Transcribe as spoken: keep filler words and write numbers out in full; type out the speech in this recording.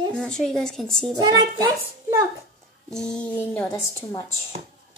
I'm not sure you guys can see, but So like this? Look. Yeah, no, that's too much.